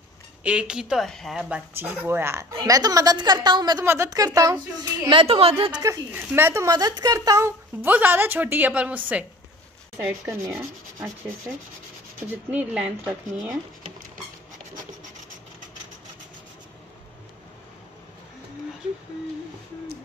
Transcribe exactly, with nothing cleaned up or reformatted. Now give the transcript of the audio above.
एक ही तो है बच्ची वो यार। मैं तो मदद करता हूँ, मैं तो मदद करता हूँ, मैं तो मदद कर, मैं तो मदद करता हूँ। वो ज्यादा छोटी है पर मुझसे। सेट करनी है अच्छे से, तो जितनी लेंथ रखनी है।